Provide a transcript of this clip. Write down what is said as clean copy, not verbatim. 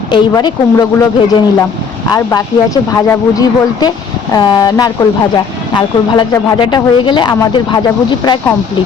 এইবারে কুমড়োগুলো ভেজে নিলাম। আর বাকি আছে ভাজাভুজি বলতে নারকোল ভাজা। নারকোল ভাজাটা হয়ে গেলে আমাদের ভাজাভুজি প্রায় কমপ্লিট।